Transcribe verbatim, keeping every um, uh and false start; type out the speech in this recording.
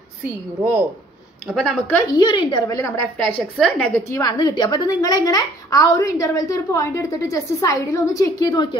zero. അപ്പൊ നമുക്ക് ഈ ഒരു ഇന്റർവെല്ലിൽ നമ്മുടെ F dash X negative ആണെന്ന് കിട്ടി. അപ്പൊ ഇത് നിങ്ങൾ എങ്ങനെ ആ ഒരു ഇന്റർവെലത്തെ ഒരു പോയിന്റ് എടുത്തിട്ട് ജസ്റ്റ് സൈഡിൽ ഒന്ന് ചെക്ക് ചെയ്ത് നോക്കിയാൽ.